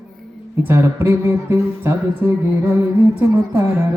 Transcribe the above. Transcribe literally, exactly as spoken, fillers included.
যার প্রেমেতে চাঁদ জেগে রয় নিঝুম তারার।